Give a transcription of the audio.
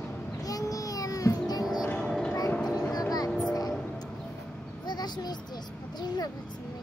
Я не потренироваться. Вы должны здесь потренироваться.